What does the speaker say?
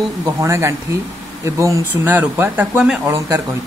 ଗହଣା ଗାଣ୍ଠି ଏବଂ ସୁନା ରୂପା, ତାକୁ ଆମେ ଅଳଙ୍କାର କହିଥାଉ।